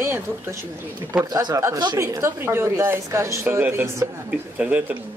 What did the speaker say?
Двух точек зрения. И портятся А кто придет, да, и скажет, что это истина? Тогда это.